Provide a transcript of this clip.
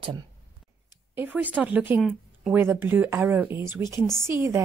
If we start looking where the blue arrow is, we can see that.